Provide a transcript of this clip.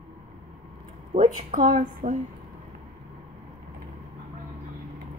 Which car for?